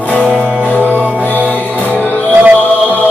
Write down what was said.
You'll be